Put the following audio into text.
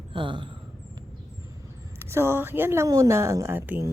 So, yan lang muna ang ating